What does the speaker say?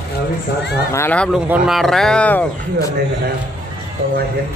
วิสาสะ มาแล้วครับลุงพลมาแล้ว เพื่อนเลยนะ เพราะว่าเห็น